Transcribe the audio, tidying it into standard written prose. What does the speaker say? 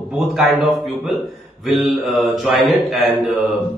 Both kind of people will join it and.